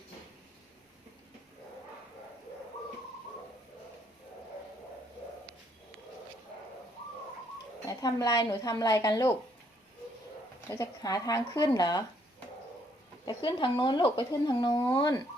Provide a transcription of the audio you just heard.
ไหนทำอะไรหนูทำอะไรกันลูก เราจะหาทางขึ้นเหรอ ไปขึ้นทางโน้นลูกไปขึ้นทางโน้น